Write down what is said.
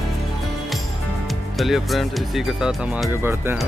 चलिए फ्रेंड्स, इसी के साथ हम आगे बढ़ते हैं।